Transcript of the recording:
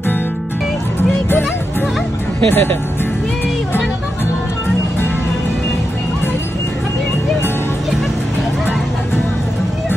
Yay, wala na ba?